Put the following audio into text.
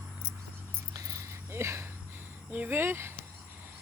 இது.